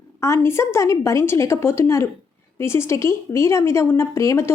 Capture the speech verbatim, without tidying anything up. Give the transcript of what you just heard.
ఆ నిశ్శబ్దాన్ని భరించలేకపోతున్నారు. విశిష్టకి వీరా మీద ఉన్న ప్రేమతో.